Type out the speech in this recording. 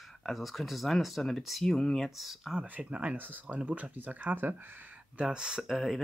Also es könnte sein, dass deine Beziehung jetzt, ah, da fällt mir ein, das ist auch eine Botschaft dieser Karte, dass